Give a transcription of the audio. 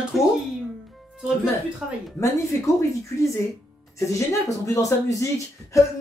Un truc qui ça aurait pu être plus travaillé. Magnifico ridiculisé. C'était génial parce qu'en plus dans sa musique,